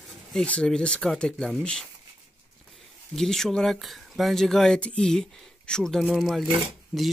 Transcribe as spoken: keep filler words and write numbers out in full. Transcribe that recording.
Ekstra bir de SCART eklenmiş. Giriş olarak bence gayet iyi. Şurada normalde.